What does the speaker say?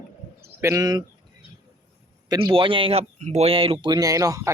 เป็นบัวใหญ่ครับ บัวใหญ่ลูกปืนใหญ่เนาะ